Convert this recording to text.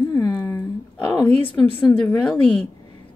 Oh, he's from Cinderella.